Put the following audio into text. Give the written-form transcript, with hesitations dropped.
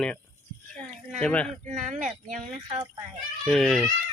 เนี่ย ใช่ ใช่ปะ น้ำแบบยังไม่เข้าไป เออ